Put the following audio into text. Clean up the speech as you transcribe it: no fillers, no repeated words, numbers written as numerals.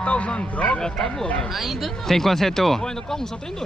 Tá usando droga? Tá boa, velho. Ainda não. Tem quantos retornos? Ainda com um, só tem dois.